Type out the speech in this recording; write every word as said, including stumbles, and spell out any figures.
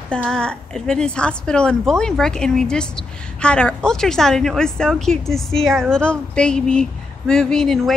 The Adventist Hospital in Bolingbrook, and we just had our ultrasound, and it was so cute to see our little baby moving and waking.